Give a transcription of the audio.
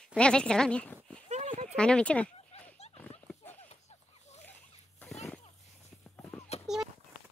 Déjalo, que se resbalan, mira. I know, me too.